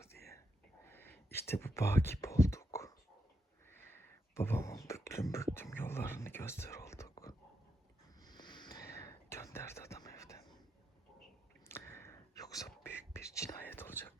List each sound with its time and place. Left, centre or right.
0.9 s whispering: centre
4.4 s speech: centre
8.2 s a sound: centre
8.9 s whispering: centre
11.7 s whispering: centre